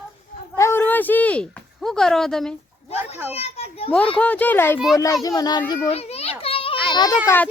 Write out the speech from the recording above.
એ ઉર્વશી, શું કરો તમે? બોર ખાઓ છો? લાઈ બોર લાવજે મને, આલજે બોર. આ તો.